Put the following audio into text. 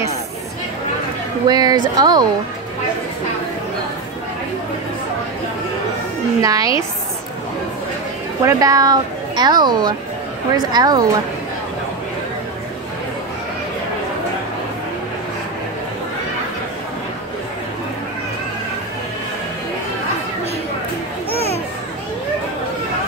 Where's O? Nice. What about L? Where's L?